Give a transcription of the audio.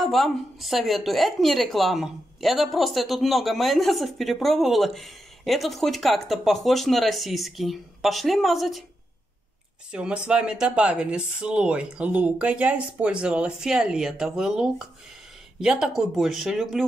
Вам советую. Это не реклама. Это просто я тут много майонезов перепробовала. Этот хоть как-то похож на российский. Пошли мазать. Все, мы с вами добавили слой лука. Я использовала фиолетовый лук. Я такой больше люблю.